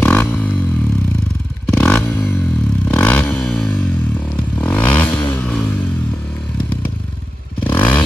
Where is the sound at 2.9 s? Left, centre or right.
Centre.